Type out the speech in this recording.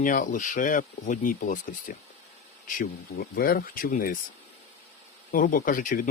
Лише в одній плоскості. Чи вверх, чи вниз. Ну, грубо кажучи,